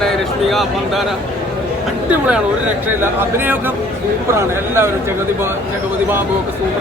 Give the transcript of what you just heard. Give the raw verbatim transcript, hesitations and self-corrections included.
രശ്മിക മന്ദാന അടിപൊളിയാണ്, ഒരു രക്ഷയില്ല. അഭിനയമൊക്കെ സൂപ്പറാണ് എല്ലാവരും. ജഗതി ബാ- ജഗപതി ബാബു ഒക്കെ സൂപ്പർ.